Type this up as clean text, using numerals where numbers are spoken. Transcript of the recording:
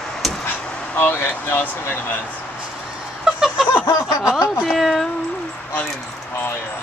Oh, okay, no, it's gonna make a mess. Told you. Onion, oh yeah.